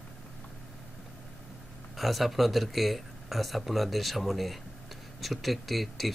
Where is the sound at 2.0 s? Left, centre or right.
Centre.